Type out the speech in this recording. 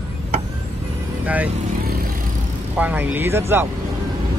Đây, khoang hành lý rất rộng.